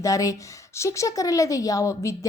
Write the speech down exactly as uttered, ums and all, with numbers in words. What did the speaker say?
ಶಿಕ್ಷಕರಿಲ್ಲದೆ ಯಾವ ವಿದ್ಯಾ.